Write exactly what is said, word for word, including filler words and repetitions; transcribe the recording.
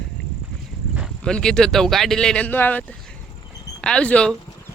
મને કીધું તો હું ગાડી લઈને ન આવે. આવજો.